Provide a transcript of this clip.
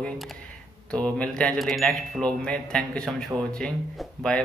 तो मिलते हैं जल्दी नेक्स्ट व्लॉग में। Thank you so much for watching, bye.